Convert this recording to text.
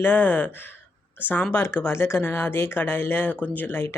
சாம்பாருக்கு வதக்கினால அதே கடாயில் கொஞ்சம் லைட்டாக.